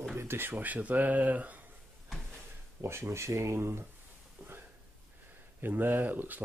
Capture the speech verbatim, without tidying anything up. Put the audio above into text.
There'll be a dishwasher there, washing machine in there. It looks